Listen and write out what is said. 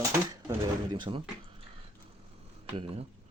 Koy. Ben de yardım edeyim sana. Şöyle.